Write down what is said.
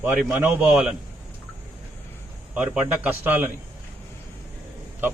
వారి మనోభావాలను, వారు పడ్డ కష్టాలని.